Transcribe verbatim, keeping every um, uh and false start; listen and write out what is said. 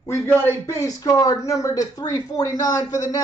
We've got a base card numbered to three forty-nine for the